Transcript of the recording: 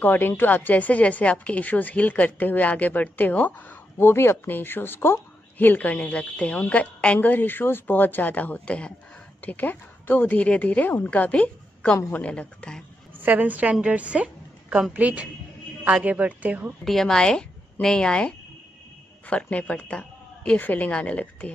According to आप जैसे जैसे आपके इश्यूज हील करते हुए आगे बढ़ते हो, वो भी अपने इश्यूज को हील करने लगते हैं। उनका एंगर इश्यूज बहुत ज़्यादा होते हैं, ठीक है, तो वो धीरे धीरे उनका भी कम होने लगता है। 7 स्टैंडर्ड से कंप्लीट आगे बढ़ते हो, डीएम आए नहीं आए फर्क नहीं पड़ता, ये फीलिंग आने लगती है।